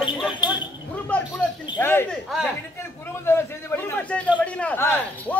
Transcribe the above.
குருபர் குலத்தில் பிறந்து குரும செய்தபடினால்.